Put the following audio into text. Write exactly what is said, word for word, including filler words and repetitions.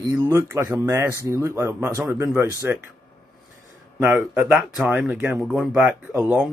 He looked like a mess, and he looked like someone had been very sick. Now, at that time, and again, we're going back a long